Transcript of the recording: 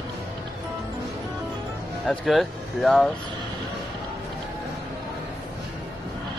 That's good. $3.